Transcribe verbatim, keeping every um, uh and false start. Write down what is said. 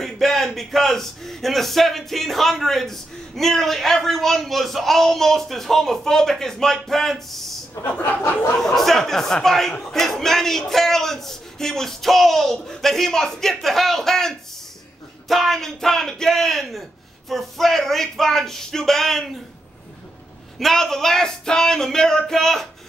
He'd been, because in the seventeen hundreds, nearly everyone was almost as homophobic as Mike Pence. So despite his many talents, he was told that he must get the hell hence, time and time again, for Frederick von Steuben. Now, the last time America